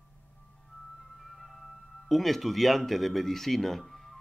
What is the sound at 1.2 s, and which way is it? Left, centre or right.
Music, centre.